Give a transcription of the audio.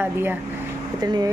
दिया। इतनी।